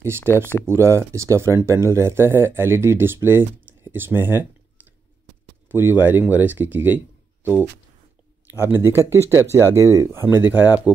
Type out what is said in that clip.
इस टाइप से पूरा इसका फ्रंट पैनल रहता है। LED display इसमें है, पूरी वायरिंग वगैरह इसकी की गई। तो आपने देखा किस टाइप से आगे हमने दिखाया आपको।